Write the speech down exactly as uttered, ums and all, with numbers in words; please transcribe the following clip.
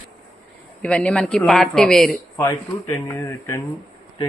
ఇవన్నీ మనకి party wear. Five to ten ten.